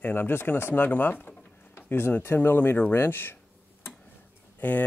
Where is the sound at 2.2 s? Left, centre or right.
Left.